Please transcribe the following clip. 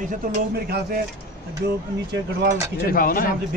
इसे तो लोग मेरे ख्याल से जो नीचे गढ़वाल किचन के नाम से।